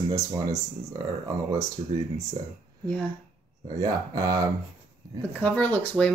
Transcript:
And this one are on the list to read, and so. Yeah. So yeah. The cover looks way